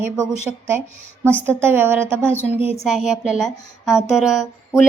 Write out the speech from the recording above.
बघू शकताय, मस्त तव्यावर आता भाजून घ्यायचं आहे आपल्याला. तर.